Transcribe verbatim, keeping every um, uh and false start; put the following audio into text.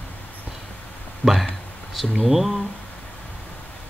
បាទសំណួរ។